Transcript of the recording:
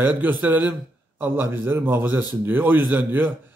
Gayret gösterelim. Allah bizleri muhafaza etsin diyor. O yüzden diyor.